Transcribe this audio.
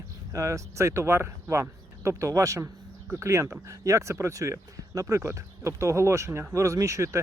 цей товар вам, тобто вашим клієнтам. Як це працює? Наприклад, тобто оголошення ви розміщуєте.